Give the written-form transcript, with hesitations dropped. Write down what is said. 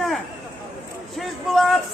Siz bu.